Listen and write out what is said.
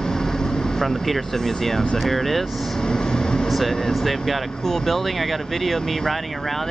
From the Petersen Museum. So here it is. They've got a cool building. I got a video of me riding around.